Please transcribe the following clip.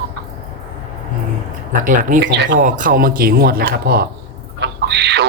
อืมหลักๆนี่ของพ่อเข้ามากี่งวดแล้วครับพ่อ